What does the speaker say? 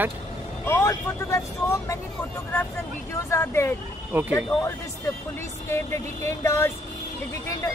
All photographs, so many photographs and videos are there. Okay. That all this, the police came, they detained us. They detained.